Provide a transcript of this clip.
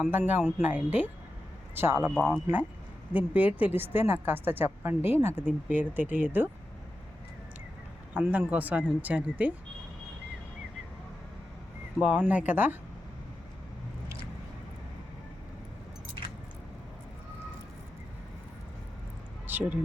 అందంగా ఉంటున్నాయండి, చాలా బాగుంటున్నాయి. దీని పేరు తెలిస్తే నాకు కాస్త చెప్పండి, నాకు దీని పేరు తెలియదు. అందం కోసం అని ఉంచాను. ఇది బాగున్నాయి కదా. చూడండి.